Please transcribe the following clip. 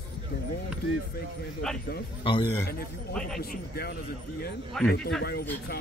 The roll through fake hand over dunk. Oh, yeah. And if you over pursue down as a DN, they'll throw right over the top.